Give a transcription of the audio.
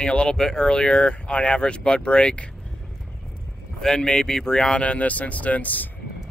A little bit earlier on average bud break than maybe Brianna in this instance.